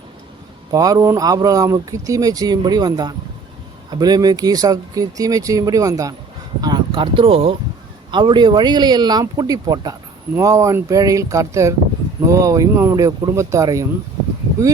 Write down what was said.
பார்வோன் ஆபிரகாமுக்கு தீமை செய்யும்படி வந்தான். அபிமெலேக்கு ஈசாக்குக்கு தீமை செய்யும்படி வந்தான். ஆனால் கர்த்தரோ அவருடைய வழிகளை எல்லாம் பூட்டி போட்டார். நோவாவின் பேழையில் கர்த்தர் நோவாவையும் அவனுடைய குடும்பத்தாரையும் உயிர்.